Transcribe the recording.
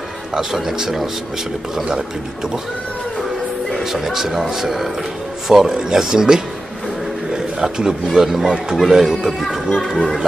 À son Excellence, Monsieur le Président de la République du Togo, Son Excellence Faure Gnassingbé, à tout le gouvernement togolais et au peuple du Togo pour.